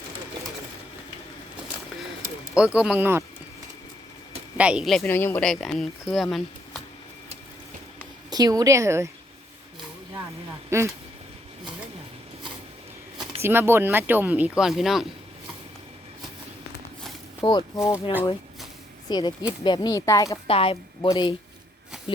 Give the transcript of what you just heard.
โอ้ย กกหมากหนอด ได้อีกแล้วพี่น้อง ยังบ่ได้อันเครือมัน คิวเด้เฮ้ย คิวย่านี่นะ คิวได้หยัง สิมาบ่นมาจ่มอีกก่อนพี่น้อง โพดโพพี่น้องเอ้ย เศรษฐกิจแบบนี้ตายกับตายบ่ได้